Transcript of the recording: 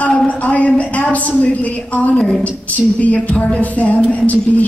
I am absolutely honored to be a part of FEMM and to be